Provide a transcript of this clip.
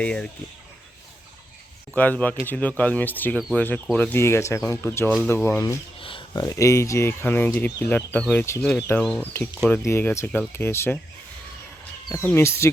এই আর কি। কাজ বাকি ছিল, কাল মিস্ত্রি কাকু এসে করে দিয়ে গেছে। এখন একটু জল দেবো আমি। আর এই যে এখানে যে পিলারটা হয়েছিল এটাও ঠিক করে দিয়ে গেছে কালকে এসে। এখন মিস্ত্রি।